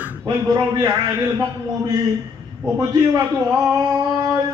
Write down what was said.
والبرو عن المأمومين ومجيب دعاء.